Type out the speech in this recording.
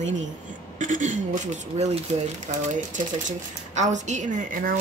which was really good, by the way. It tastes like chicken. I was eating it and I